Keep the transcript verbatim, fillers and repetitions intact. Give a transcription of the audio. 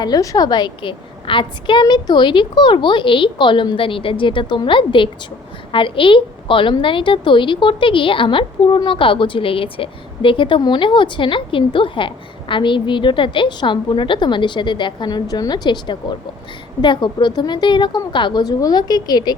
Hello সবাইকে, আজকে আমি তৈরি করব এই কলমদানিটা যেটা তোমরা দেখছো। আর এই কলমদানিটা তৈরি করতে গিয়ে আমার পুরনো কাগজ লেগেছে, দেখে তো মনে হচ্ছে না, কিন্তু হ্যাঁ, আমি এই ভিডিওটাতে সম্পূর্ণটা তোমাদের সাথে দেখানোর জন্য চেষ্টা করব। দেখো, প্রথমে তো এরকম কাগজগুলোকে কেটে।